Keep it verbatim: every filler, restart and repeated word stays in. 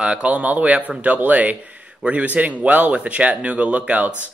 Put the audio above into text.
Uh, call him all the way up from Double A, where he was hitting well with the Chattanooga Lookouts.